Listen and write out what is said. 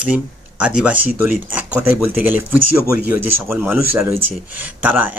মুসলিম, আদিবাসী, দলিত, এক কথায় বলতে গেলে পিছিয়ে বর্গীয় যে সকল মানুষরা রয়েছে তারা।